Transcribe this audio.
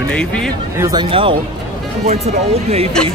Navy? And he was like, no, I'm going to the Old Navy.